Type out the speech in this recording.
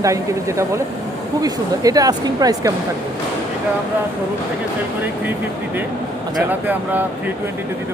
Dining table যেটা বলে, খুবই সুন্দর। এটা আস্কিং প্রাইস কেমন থাকবে? এটা আমরা শোরুম থেকে সেল করি 350-তে, মেলাতে আমরা 320-তে দিতে।